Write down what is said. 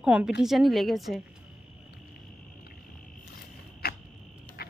কম্পিটিশানই লেগেছে।